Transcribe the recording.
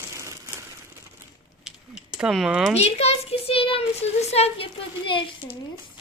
Tamam. Birkaç kişiyle masada self yapabilirsiniz.